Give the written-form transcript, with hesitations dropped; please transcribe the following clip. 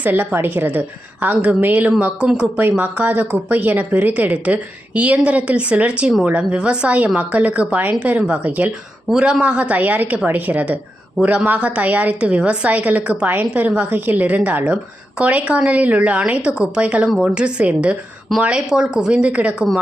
செல்லப்படுகிறது. அங்கு மேலும் மக்கும் குப்பை, மக்காத குப்பை என பிரித்தெடுத்து இயந்திரத்தில் சுழற்சி மூலம் விவசாய மக்களுக்கு பயன்பெறும் வகையில் உரமாக தயாரிக்கப்படுகிறது. உரமாக தயாரித்து விவசாயிகளுக்கு பயன்பெறும் வகையில் இருந்தாலும் கொடைக்கானலில் உள்ள அனைத்து குப்பைகளும் ஒன்று சேர்ந்து மலை போல் குவிந்து கிடக்கும்.